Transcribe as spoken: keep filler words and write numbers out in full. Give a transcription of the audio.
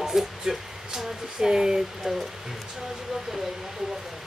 お、強い。えーっと。チャージバトルは魔法バトル。